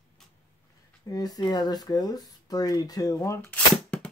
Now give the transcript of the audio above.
You see how this goes. 3, 2, 1.